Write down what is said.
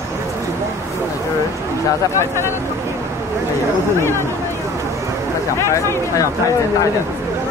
就是底下再拍，他想拍时间大一点。